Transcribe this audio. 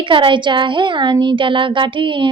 करायचे आहे आणि त्याला गाठी.